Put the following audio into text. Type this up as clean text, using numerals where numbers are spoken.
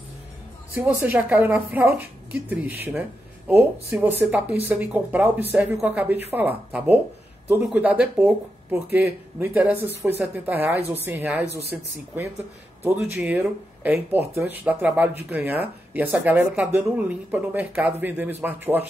Se você já caiu na fraude, que triste, né? Ou se você está pensando em comprar, observe o que eu acabei de falar, tá bom? Todo cuidado é pouco, porque não interessa se foi R$ 70 ou R$ 100 ou 150, todo dinheiro é importante, dá trabalho de ganhar. E essa galera tá dando limpa no mercado vendendo smartwatch.